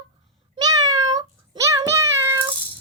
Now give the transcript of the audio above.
म्याव म्याव म्याव.